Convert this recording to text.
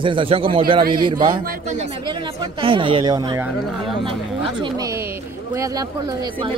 Sensación como volver a vivir, ¿va? Igual cuando me abrieron la puerta. Ay, Nayeli, no llega nada, mamá. Escúcheme, voy a hablar por los de Ecuador.